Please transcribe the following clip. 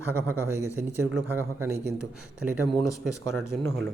ফাঁকা ফাঁকা হয়ে গেছে, নিচেরগুলো ফাঁকা ফাঁকা নেই কিন্তু। তাহলে এটা মনোস্পেস করার জন্য হলো।